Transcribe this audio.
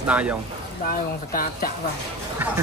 ដាយង ដែរបងសកាចាក់បង។